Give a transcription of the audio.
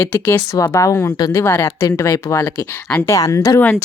వెతికే స్వభావం ఉంటుంది వారి అత్తింటి వైపు వాళ్ళకి. అంటే అందరూ అని.